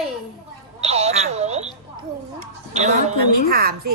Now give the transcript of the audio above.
ถอถุง ถุง เดี๋ยวมันมีถามสิ